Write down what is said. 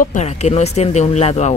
Para que no estén de un lado a otro.